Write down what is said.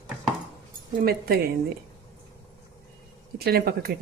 ఇది మెత్తగా అయింది. ఇట్లనే పక్కకి.